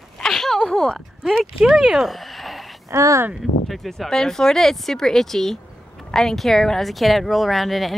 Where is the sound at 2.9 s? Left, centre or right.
Right.